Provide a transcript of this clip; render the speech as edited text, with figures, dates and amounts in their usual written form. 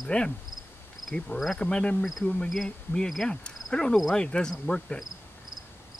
Then keep recommending it to me again. I don't know why it doesn't work that.